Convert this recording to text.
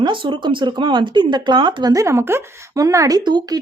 சுருக்கம் சுருக்கமாக வந்துட்டு இந்த கிளாத் வந்து நமக்கு முன்னாடி தூக்கி.